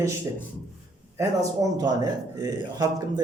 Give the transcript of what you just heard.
Geçti. En az 10 tane hakkımda.